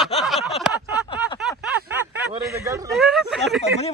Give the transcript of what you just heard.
ورې د ګټ.